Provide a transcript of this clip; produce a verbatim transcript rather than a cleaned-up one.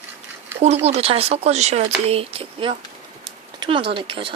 고루고루 잘 섞어주셔야지 되고요. 좀만 더 넣을게요.